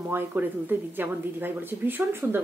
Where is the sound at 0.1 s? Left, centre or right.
Right.